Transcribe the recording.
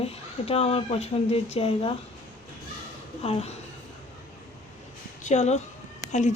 এটাও আমার পছন্দের জায়গা। আর চলো খালি।